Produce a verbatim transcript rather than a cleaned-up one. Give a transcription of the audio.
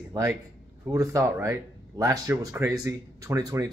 Like, who would have thought, right? Last year was crazy. twenty twenty-two.